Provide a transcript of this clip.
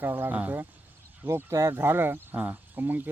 करावं लागतं. रोप तयार झालं का मग ते.